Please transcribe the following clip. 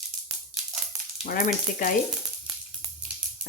ಒಣಮೆಣಸಿಕಾಯಿ.